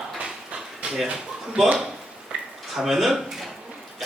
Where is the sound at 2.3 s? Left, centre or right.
Right.